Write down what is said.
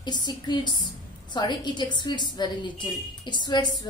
It excretes very little. It sweats.